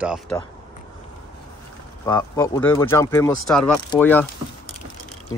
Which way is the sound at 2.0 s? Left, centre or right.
Centre.